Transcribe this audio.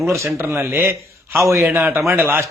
ಬೆಂಗಳೂರು ಸೆಂಟರ್ನಲ್ಲಿ ಹಾವು ಏಣಾಟ ಮಾಡಿ ಲಾಸ್ಟ್.